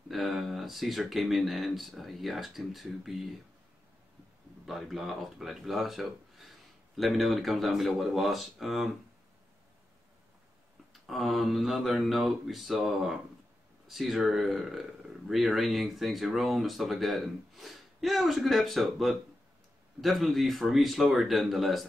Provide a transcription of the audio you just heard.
Caesar came in and he asked him to be blah blah of the blah blah. So let me know in the comments down below what it was. On another note, we saw Caesar rearranging things in Rome and stuff like that, and yeah, it was a good episode, but definitely for me slower than the last.